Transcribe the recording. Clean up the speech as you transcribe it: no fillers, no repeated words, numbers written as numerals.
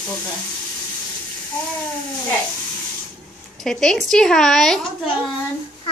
Okay. Okay, thanks, Jihai. All done.